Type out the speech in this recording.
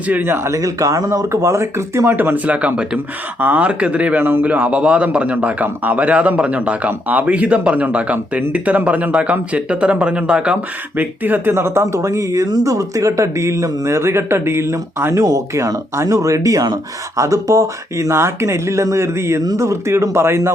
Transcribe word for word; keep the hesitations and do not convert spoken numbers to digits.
കഴിഞ്ഞാൽ അല്ലെങ്കിൽ കാണുന്നവർക്ക് വളരെ കൃത്യമായിട്ട് മനസ്സിലാക്കാൻ പറ്റും. ആർക്കെതിരെ വേണമെങ്കിലും അപവാദം പറഞ്ഞുണ്ടാക്കാം, അപരാധം പറഞ്ഞുണ്ടാക്കാം, അവിഹിതം പറഞ്ഞുണ്ടാക്കാം, തെണ്ടിത്തരം പറഞ്ഞുണ്ടാക്കാം, ചെറ്റത്തരം പറഞ്ഞുണ്ടാക്കാം, വ്യക്തിഹത്യ നടത്താം തുടങ്ങി എന്ത് വൃത്തികെട്ട ഡീലിനും നെറികെട്ട ഡീലിനും അനു ഓക്കെയാണ്, അനു റെഡിയാണ്. അതിപ്പോൾ ഈ നാക്കിനെല്ലില്ലെന്ന് കരുതി എന്ത് വൃത്തികേടും പറയുന്ന.